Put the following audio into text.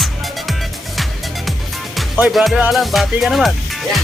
Hoy, Brother Alan, bati ka naman.